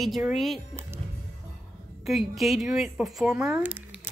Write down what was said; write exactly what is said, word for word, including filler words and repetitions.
Gatorade, Gatorade Performer.